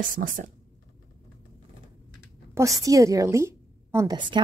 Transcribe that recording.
Muscle. Posteriorly on the